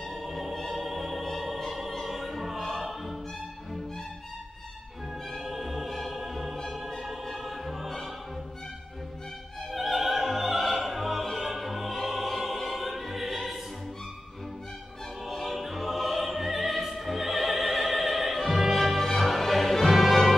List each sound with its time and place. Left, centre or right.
0.1 s music: centre
2.0 s opera: centre
2.7 s music: centre
5.4 s music: centre
9.7 s music: centre
15.2 s music: centre